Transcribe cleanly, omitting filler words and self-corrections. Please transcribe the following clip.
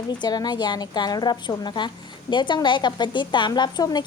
วิจารณญาณในการรับชมนะคะ เดี๋ยวจังใดกลับไปติดตามรับชมใน